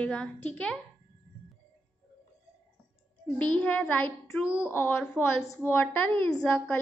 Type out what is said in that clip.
ठीक है। डी है राइट ट्रू और false. Water is a.